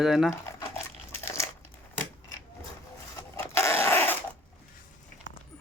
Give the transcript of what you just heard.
যায় না।